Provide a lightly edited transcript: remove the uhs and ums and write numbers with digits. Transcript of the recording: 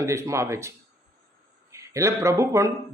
દેશમાં આવે છે. એટલે પ્રભુ પણ.